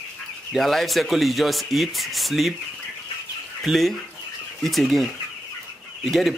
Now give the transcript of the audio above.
Their life cycle is just eat, sleep, play, eat again. You get the